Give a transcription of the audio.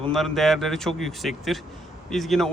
Bunların değerleri çok yüksektir. Biz yine